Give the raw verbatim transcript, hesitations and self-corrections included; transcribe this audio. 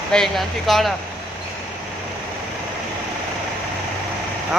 Đèn nè anh chị coi nè.